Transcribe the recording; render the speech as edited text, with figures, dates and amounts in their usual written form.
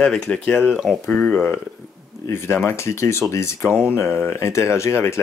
Avec lequel on peut évidemment cliquer sur des icônes, interagir avec